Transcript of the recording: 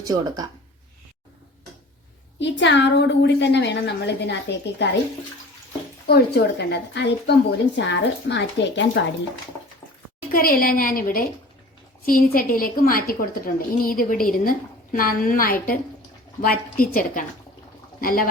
ഒഴിച്ചു കൊടുക്കാം. ഈ ചാറോടുകൂടി തന്നെ വേണം നമ്മൾ ഇതിനകത്തേക്ക് കറി ഒഴിച്ചു കൊടുക്കേണ്ടത്. അല്പം പോലും ചാറ് മാറ്റി വയ്ക്കാൻ പാടില്ല. കറിയെല്ലാം ഞാനിവിടെ ചീനിച്ചട്ടിയിലേക്ക് മാറ്റി കൊടുത്തിട്ടുണ്ട്. ഇനി ഇതിവിടെ ഇരുന്ന് നന്നായിട്ട് വറ്റിച്ചെടുക്കണം. നല്ല.